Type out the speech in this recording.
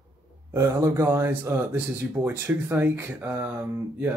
Hello guys, this is your boy Toothache. Yeah,